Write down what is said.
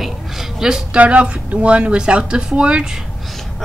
Just start off one without the forge.